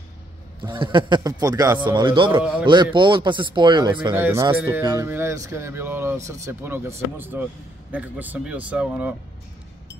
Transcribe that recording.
Pod gasom, ali dobro, lep povod pa se spojilo sve negde, nastup i... Ali mi najiskrenije bilo ono, srce puno kad sam ustao, nekako sam bio sav ono,